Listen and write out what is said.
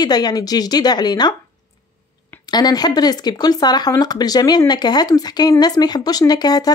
يعني تجي جديدة علينا. أنا نحب ريسكي بكل صراحة ونقبل جميع النكهات، بصح كاين الناس ما يحبوش النكهات.